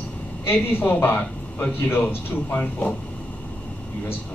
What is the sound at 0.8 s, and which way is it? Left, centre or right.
A man's voice, left.